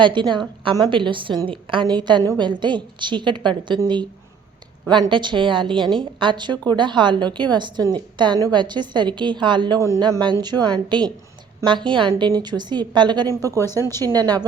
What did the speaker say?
వదిన అమ్మ పిలుస్తుంది అని తను వెళ్తే చీకటి పడుతుంది. వంట చేయాలి అని అర్చు కూడా హాల్లోకి వస్తుంది. తను వచ్చేసరికి హాల్లో ఉన్న మంజు ఆంటీ మహి ఆంటీని చూసి పలకరింపు కోసం చిన్న నవ్వు.